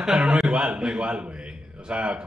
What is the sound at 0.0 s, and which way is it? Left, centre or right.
A man's voice, centre.